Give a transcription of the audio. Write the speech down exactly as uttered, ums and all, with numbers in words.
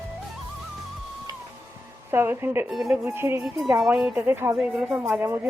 সব এখানটা এগুলো গুছিয়ে রেখেছি, জামাই এটাতে খাবে, এগুলো সব মাঝামাঝি।